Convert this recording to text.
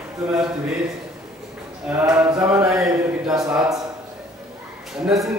ትምህርት ቤት፣ ዘመናዊ የግድግዳ ሰዓት እነዚህን።